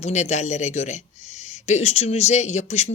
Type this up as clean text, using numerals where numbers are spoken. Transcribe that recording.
Bu nedenlere göre ve üstümüze yapışmış.